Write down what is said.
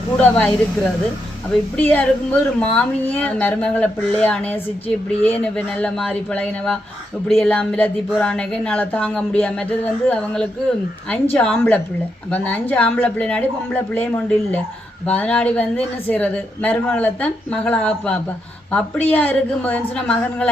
கூடவா இருக்கிறது. அப்போ இப்படியா இருக்கும்போது ஒரு மாமியை மருமகளை பிள்ளையா நேசிச்சு இப்படியே நல்ல மாதிரி பழகினவா இப்படியெல்லாம் மிலத்தி போகிறானே என்னால் தாங்க முடியாது. மற்றது வந்து அவங்களுக்கு 5 ஆம்பளை பிள்ளை. அப்போ அந்த 5 ஆம்பளை பிள்ளைனாடி பொம்பளை பிள்ளையும் ஒன்று இல்லை. அப்போ அதனாடி வந்து என்ன செய்கிறது, மருமகளை தான் மகளாக பார்ப்பா. அப்படியா இருக்கும்போது சொன்னால் மகன்களை.